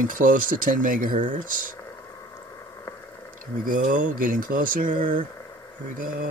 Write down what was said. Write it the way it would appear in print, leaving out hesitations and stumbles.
Close to 10 megahertz. Here we go, getting closer. Here we go.